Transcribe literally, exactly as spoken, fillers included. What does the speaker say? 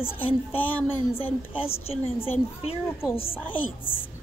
And famines and pestilence and fearful sights.